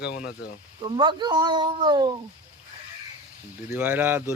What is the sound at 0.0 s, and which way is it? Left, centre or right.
Speech, left.